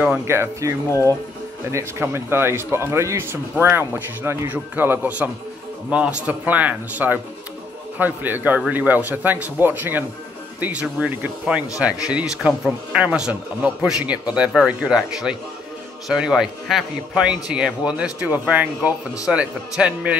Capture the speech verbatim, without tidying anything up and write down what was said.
Go and get a few more in its coming days, but I'm gonna use some brown, which is an unusual colour. I've got some master plan, so hopefully it'll go really well. So thanks for watching, and these are really good paints actually. These come from Amazon. I'm not pushing it, but they're very good actually. So anyway, happy painting everyone. Let's do a Van Gogh and sell it for ten million.